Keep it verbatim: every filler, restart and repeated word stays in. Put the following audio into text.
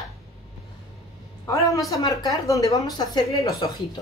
Ahora vamos a marcar donde vamos a hacerle los ojitos.